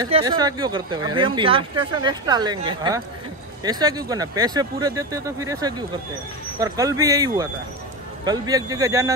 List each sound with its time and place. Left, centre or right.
0.0 s speech: centre